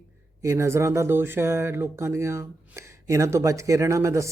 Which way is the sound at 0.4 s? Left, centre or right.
Right.